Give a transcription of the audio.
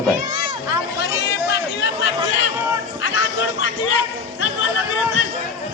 आहे.